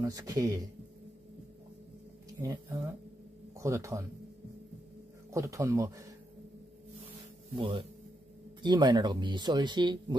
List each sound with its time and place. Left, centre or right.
0.0 s speech: centre
2.4 s speech: centre
5.3 s speech: centre
7.5 s speech: right